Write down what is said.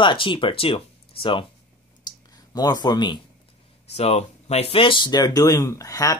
Lot cheaper too. So more for me. So my fish, they're doing happy.